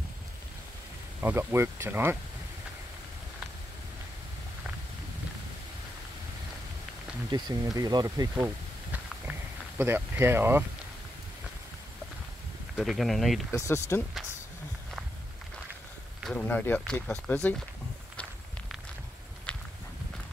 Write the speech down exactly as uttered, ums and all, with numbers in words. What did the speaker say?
I've got work tonight. I'm guessing there'll be a lot of people without power that are gonna need assistance. That'll no doubt keep us busy.